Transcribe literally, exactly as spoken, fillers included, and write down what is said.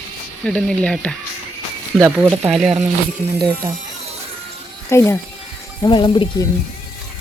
ഇടുന്നില്ല കേട്ടാ. ഇതപ്പോൾ ഇവിടെ പാല് കറന്നുകൊണ്ടിരിക്കുന്നുണ്ട് കേട്ടോ. കഴിഞ്ഞാ ഞാൻ വെള്ളം പിടിക്കുകയായിരുന്നു.